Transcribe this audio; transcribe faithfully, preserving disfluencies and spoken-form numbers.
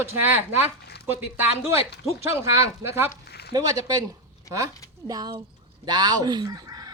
ดแชร์นะ กดติดตามด้วยทุกช่องทางนะครับ ไม่ว่าจะเป็นฮะ ดาว ดาว